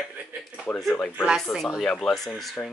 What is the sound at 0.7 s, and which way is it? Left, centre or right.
Speech, left.